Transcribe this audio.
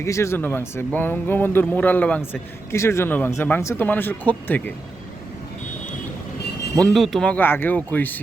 কিসের জন্য ভাঙছে? বঙ্গবন্ধুর মুরাল ভাঙছে, কিসের জন্য ভাঙছে? ভাঙছে তো মানুষের ক্ষোভ থেকে। বন্ধু, তোমাকে আগেও কইছি।